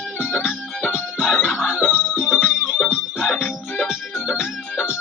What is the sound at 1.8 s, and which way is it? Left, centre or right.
Music, centre.